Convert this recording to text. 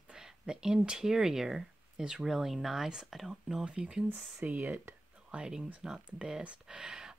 The interior is really nice. I don't know if you can see it. The lighting's not the best.